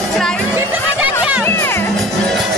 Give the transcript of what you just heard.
Crime.